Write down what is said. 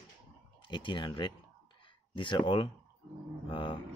1800. These are all.